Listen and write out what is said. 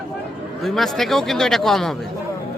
2 মাস থেকেও কিন্তু এটা কম হবে।